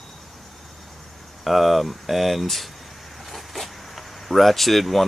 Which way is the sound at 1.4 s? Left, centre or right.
Centre.